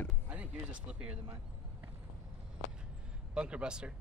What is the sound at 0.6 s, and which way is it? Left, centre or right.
Speech, right.